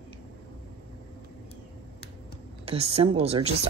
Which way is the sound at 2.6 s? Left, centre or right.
Centre.